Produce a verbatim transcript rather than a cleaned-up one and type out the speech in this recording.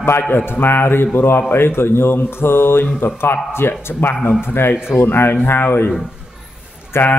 បាច់អាត្មារៀបរាប់អីក៏ញោមឃើញប្រកបជាច្បាស់ក្នុងភ្នែកខ្លួនឯងហើយ។ ការ